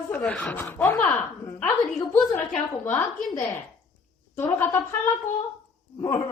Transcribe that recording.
엄마, 아들 이거 벗으라 해갖고 뭐 할낀데? 도로 갖다 팔라고? 뭘.